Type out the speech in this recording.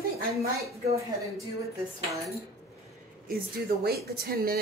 Thing I might go ahead and do with this one is do the wait the 10 minutes.